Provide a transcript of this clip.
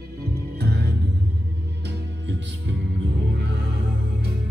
I know it's been going on.